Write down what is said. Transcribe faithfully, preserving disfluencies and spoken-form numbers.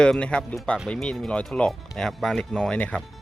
ดิมนะครับ ดูปากใบมีดมีรอยถลอกนะครับบ้างเล็กน้อยนะครับ